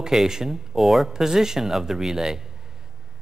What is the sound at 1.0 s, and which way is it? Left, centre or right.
Speech, centre.